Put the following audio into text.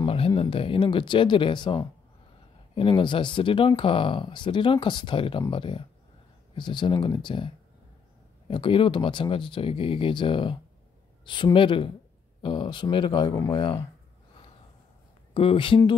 말 했는데 이런 거 째들에서 이런 건 사실 스리랑카 스타일이란 말이에요. 그래서 저는 건 이제 약간 이런 것도 마찬가지죠. 이게 저 수메르가 아니고 뭐야, 그 힌두.